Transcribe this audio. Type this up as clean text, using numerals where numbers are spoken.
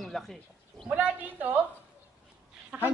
Laki. Mula dito,